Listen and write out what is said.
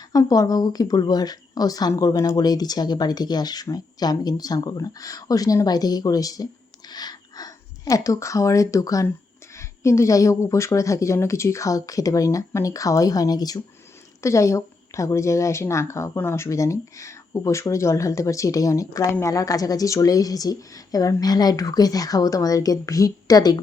আমার বরবাবু কী বলবো আর, ও স্নান করবে না বলেই দিচ্ছে আগে বাড়ি থেকে আসার সময় যে আমি কিন্তু স্নান করবো না, ও সেজন্য বাড়ি থেকেই করে এসেছে। এত খাবারের দোকান, কিন্তু যাই হোক উপোস করে থাকি জন্য কিছুই খেতে পারি না, মানে খাওয়াই হয় না কিছু। তো যাই হোক, ঠাকুরের জায়গায় এসে না খাওয়া কোনো অসুবিধা নেই, উপোস করে জল ঢালতে পারছি এটাই অনেক। প্রায় মেলার কাছাকাছি চলে এসেছি, এবার মেলায় ঢুকে দেখাবো তোমাদেরকে ভিড়টা দেখবে।